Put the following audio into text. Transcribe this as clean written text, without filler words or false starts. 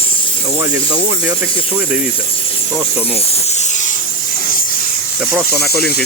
Вадик довольний, отакі шви, дивіться. Просто, ну. Це просто на колінки.